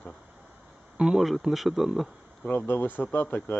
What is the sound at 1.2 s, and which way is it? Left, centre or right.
Speech, centre.